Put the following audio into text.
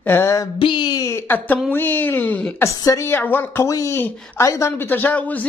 بالتمويل السريع والقوي، أيضا بتجاوز.